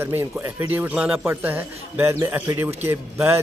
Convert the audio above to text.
में इनको एफिडेविट लाना पड़ता है। बाद में एफिडेविट के बाद।